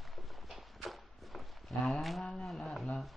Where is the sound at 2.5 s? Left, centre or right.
Centre.